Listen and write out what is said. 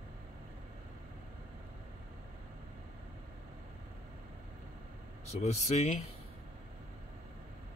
So let's see.